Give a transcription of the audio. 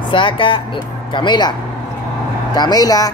Saca, Camila. Camila.